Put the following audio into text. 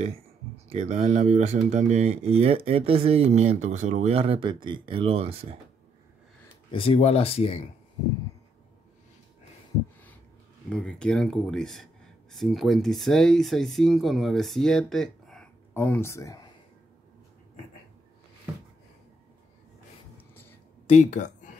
Que da en la vibración también. Y este seguimiento, que se lo voy a repetir, el 11, es igual a 100. Lo que quieran cubrirse. 56, 65, 97, 11. Tica.